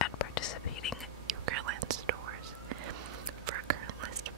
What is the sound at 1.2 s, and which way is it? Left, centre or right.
Whispering, right.